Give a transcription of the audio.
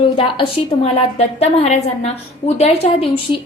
द्या अशी तुम्हाला दत्त महाराजांना उद्याच्या दिवशी.